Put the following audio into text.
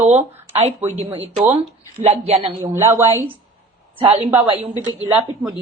Ay pwede mo itong lagyan ng iyong laway. Sa halimbawa, yung bibig ilapit mo.